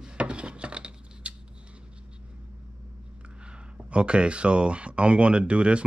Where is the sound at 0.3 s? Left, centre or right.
Right.